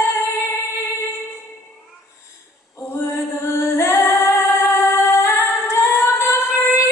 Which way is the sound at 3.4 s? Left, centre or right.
Left.